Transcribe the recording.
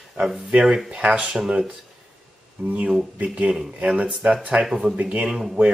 A very passionate new beginning. And it's that type of a beginning where